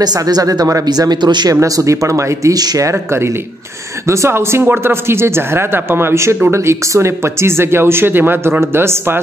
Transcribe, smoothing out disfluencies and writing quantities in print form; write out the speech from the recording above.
સાથે સાથે તમારા બીજા મિત્રો છે એમના સુધી પણ માહિતી શેર કરી લે. દોસ્તો, હાઉસિંગ બોર્ડ તરફથી જે જાહેરાત આપવામાં આવી છે, ટોટલ 125 જગ્યાઓ છે. તેમાં ધોરણ 10 પાસ.